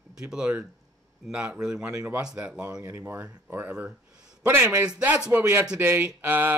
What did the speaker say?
People are not really wanting to watch that long anymore or ever. But anyways, that's what we have today.